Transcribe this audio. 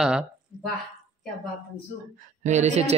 वाह क्या बात अंशु। मेरे से।